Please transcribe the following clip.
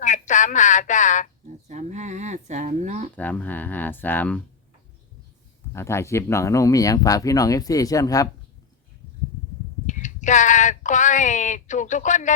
35จ้า 3553เนาะ 3553เอาถ่ายคลิปน้องอนงมีหยังฝากพี่น้อง FC เชิญครับ ก็ขอให้ถูกทุกคนเด้อ